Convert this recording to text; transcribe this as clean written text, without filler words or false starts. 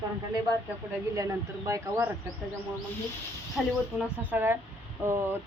कारण का लय बारक्या कुड्या गेल्यानंतर बायका वरडतात, त्याच्यामुळे मग हे खाली वतून असा सगळ्या.